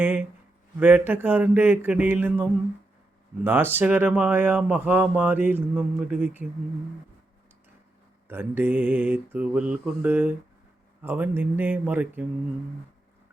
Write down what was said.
വേട്ടക്കാരന്റെ കെണിയിൽ നിന്നും നാശകരമായ മഹാമാരിയിൽ നിന്നും വിടുവിക്കും. തന്റെ തൂവൽ കൊണ്ട് അവൻ നിന്നെ മറയ്ക്കും.